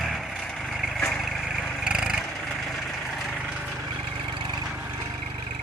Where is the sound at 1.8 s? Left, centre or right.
Centre.